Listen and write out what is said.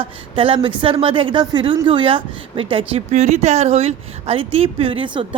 त्याला मिक्सरमध्ये एकदा फिरून घेऊया, म्हणजे त्याची प्युरी तयार होईल आणि ती प्युरीसुद्धा.